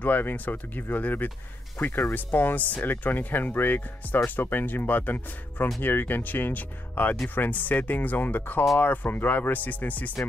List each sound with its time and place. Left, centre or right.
0.0 s speech: left